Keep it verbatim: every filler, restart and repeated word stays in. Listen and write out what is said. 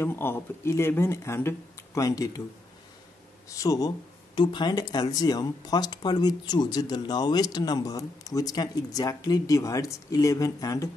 Of eleven and twenty-two. So to find L C M, first of all we choose the lowest number which can exactly divide eleven and